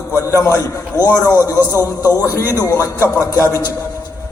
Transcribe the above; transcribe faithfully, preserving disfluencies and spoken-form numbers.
കൊല്ലമായി ഓരോ ദിവസവും തൗഹീദ് ഉറക്കെ പ്രഖ്യാപിച്ചു.